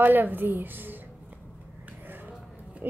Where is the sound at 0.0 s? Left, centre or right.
Right.